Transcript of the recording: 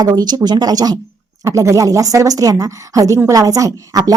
गौरीचे पूजन करायचे आहे. आपल्या घरी आलेल्या सर्व स्त्रियांना हळदी कुंकू लावायचं आहे. आपल्या.